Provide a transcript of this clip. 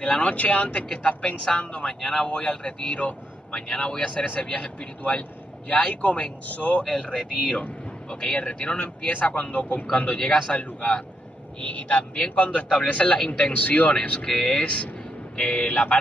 De la noche antes que estás pensando, mañana voy al retiro, mañana voy a hacer ese viaje espiritual, ya ahí comenzó el retiro, ¿ok? El retiro no empieza cuando llegas al lugar. Y también cuando estableces las intenciones, que es la parte